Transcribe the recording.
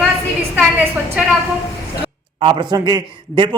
નિવાસી વિસ્તારને સ્વચ્છ રાખો. આ પ્રસંગે ડેપો.